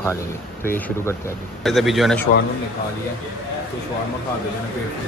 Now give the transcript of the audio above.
खा लेंगे। तो ये शुरू करते हैं अभी। अभी जो है ना शवारमा हमने खा लिया, तो शवारमा खा के जो है ना पेट।